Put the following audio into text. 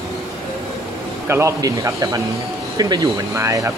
กระรอกดินครับ แต่มันขึ้นไปอยู่เหมือนไม้ครับ